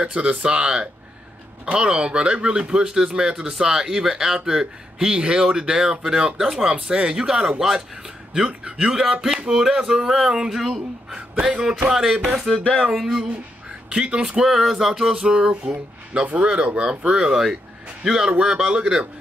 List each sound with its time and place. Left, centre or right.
0.0 s speech: right; by 13.3 s centre
13.8 s speech: centre